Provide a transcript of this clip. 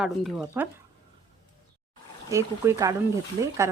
काढून घेऊ आपण. एक उकळी काढून घेतली, कारण.